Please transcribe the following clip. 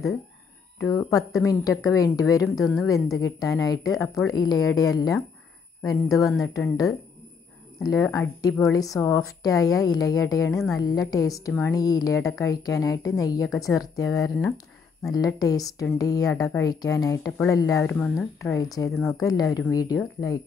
ഒരു 10 മിനിറ്റൊക്കെ വേണ്ടി വരും ഇതൊന്ന് വെന്ത് കിട്ടാനായിട്ട്. അപ്പോൾ ഇലയടയെല്ലാം വെന്ത് വന്നിട്ടുണ്ട്. നല്ല അടിപൊളി സോഫ്റ്റായ ഇലയടയാണ്. നല്ല ടേസ്റ്റുമാണ് ഈ ഇലയട കഴിക്കാനായിട്ട്. നെയ്യൊക്കെ ചേർത്തിയ കാരണം നല്ല ടേസ്റ്റുണ്ട് ഈ അട കഴിക്കാനായിട്ട്. അപ്പോൾ എല്ലാവരും ഒന്ന് ട്രൈ ചെയ്ത് നോക്കുക. എല്ലാവരും വീഡിയോ ലൈക്ക്.